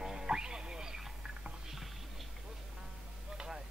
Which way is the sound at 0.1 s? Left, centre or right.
Right.